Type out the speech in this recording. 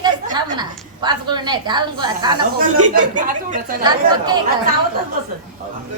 थांब ना, पाच गुण नाही, थांब, खा नको. दात पक्के आहे का? चावतच बसत.